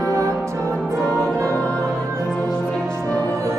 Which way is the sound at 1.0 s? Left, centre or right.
Centre.